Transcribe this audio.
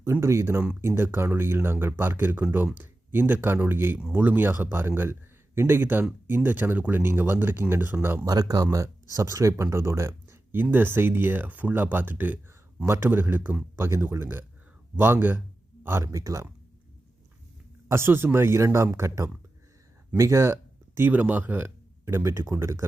இன்றைய தினம் இந்த காணொளியில் நாங்கள் பார்க்க இருக்கின்றோம். இந்த காணொளியை முழுமையாக பாருங்கள். இன்றைக்கு தான் இந்த சேனலுக்குள்ளே நீங்கள் வந்திருக்கீங்கன்னு சொன்னால் மறக்காமல் சப்ஸ்கிரைப் பண்ணுறதோட இந்த செய்தியை ஃபுல்லாக பார்த்துட்டு மற்றவர்களுக்கும் பகிர்ந்து கொள்ளுங்கள். வாங்க ஆரம்பிக்கலாம். அஸ்வெசும இரண்டாம் கட்டம் மிக தீவிரமாக இடம்பெற்றுக் கொண்டிருக்கிறது.